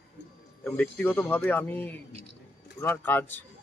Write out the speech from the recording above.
এবং ব্যক্তিগতভাবে আমি ওনার কাজ।